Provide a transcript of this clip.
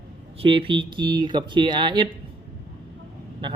KPG กับ KRS นะค